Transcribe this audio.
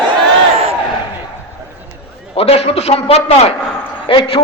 ওদের শুধু সম্পদ নয়, এই।